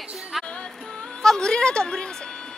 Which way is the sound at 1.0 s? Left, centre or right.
Centre.